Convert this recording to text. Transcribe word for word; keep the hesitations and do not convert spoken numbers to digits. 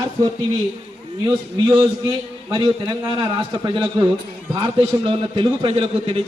Four TV news viewers కి మరియు తెలంగాణ రాష్ట్ర ప్రజలకు, భారతదేశంలో ఉన్న తెలుగు ప్రజలకు తెలియ.